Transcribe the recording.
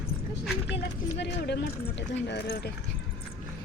कशाने केलं असेल बरं एवढ्या मोठ्या मोठ्या धोंड्यावर एवढे?